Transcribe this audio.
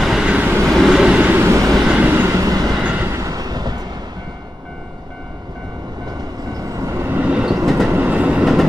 (no speech)